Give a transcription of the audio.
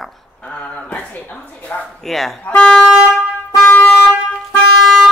I'm gonna take it out. Yeah.